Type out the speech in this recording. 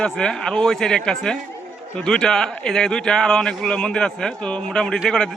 আছে, আর ওই সাইডে একটা আছে। তো দুইটা এই জায়গায় দুইটা, আরো অনেকগুলো মন্দির আছে। তো মোটামুটি যে কটা।